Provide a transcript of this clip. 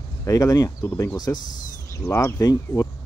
E aí, galerinha, tudo bem com vocês? Lá vem o